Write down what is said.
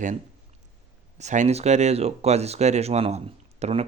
Sine square এ যোগ cos square এ সমান one, তার মানে।